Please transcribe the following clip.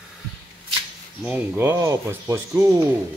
Monggo bos-bosku.